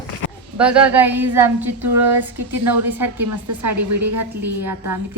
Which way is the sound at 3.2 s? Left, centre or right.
Right.